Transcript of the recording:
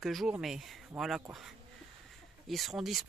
Jours, mais voilà quoi. Ils seront disponibles.